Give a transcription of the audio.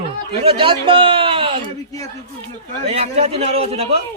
পুরো জাতমান। এই একটা আছে না আরো আছে দেখো।